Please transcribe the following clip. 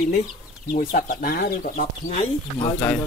នេះមួយសប្តាហ៍ឬក៏10ថ្ងៃហើយ។